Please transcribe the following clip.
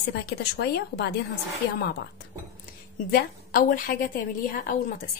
سيبها كده شوية وبعدين هنصفيها مع بعض. ده أول حاجة تعمليها أول ما تصحي.